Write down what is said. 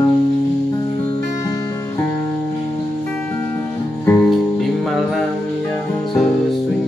Di malam yang sesunyi.